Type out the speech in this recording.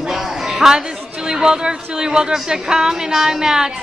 Hi, this is Julie Waldorf, juliewaldorf.com, and I'm at